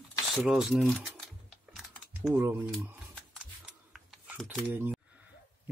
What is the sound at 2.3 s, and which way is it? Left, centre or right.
Speech, right.